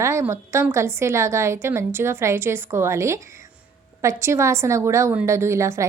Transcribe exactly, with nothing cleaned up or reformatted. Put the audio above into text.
మొత్తం కలిసేలాగా అయితే మంచిగా ఫ్రై చేసుకోవాలి. పచ్చి వాసన కూడా ఉండదు ఇలా ఫ్రై.